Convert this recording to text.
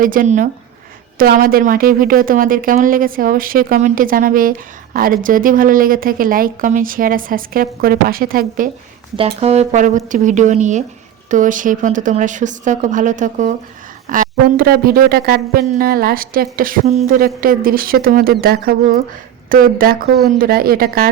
ওই জন্য। তো আমাদের মাঠের ভিডিও তোমাদের কেমন লেগেছে অবশ্যই কমেন্টে জানাবে। আর যদি ভালো লেগে থাকে like, comment, share আর সাবস্ক্রাইব করে পাশে থাকবে। দেখা হবে পরবর্তী ভিডিও নিয়ে। তো সেই পর্যন্ত তোমরা সুস্থ থাকো, ভালো থাকো। আর বন্ধুরা, ভিডিওটা কাটবেন না, লাস্টে একটা সুন্দর একটা দৃশ্য তোমাদের দেখাবো। তো দেখো বন্ধুরা, এটা কার।